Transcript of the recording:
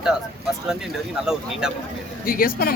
ஃபர்ஸ்ட்லேருந்து இந்த வரைக்கும் நல்ல ஒரு நீட்டாக கொண்டு போயிருக்காங்க. கெஸ் பண்ண.